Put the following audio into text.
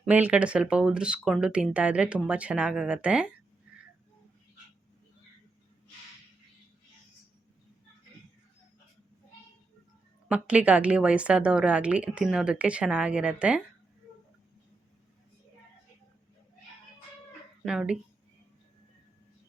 ಮೇಲ್ಗಡೆ ಸ್ವಲ್ಪ ಉದುರಿಸ್ಕೊಂಡು ತಿಂತಾಯಿದ್ರೆ ತುಂಬ ಚೆನ್ನಾಗಾಗತ್ತೆ. ಮಕ್ಕಳಿಗಾಗಲಿ ವಯಸ್ಸಾದವರಾಗಲಿ ತಿನ್ನೋದಕ್ಕೆ ಚೆನ್ನಾಗಿರತ್ತೆ ನೋಡಿ.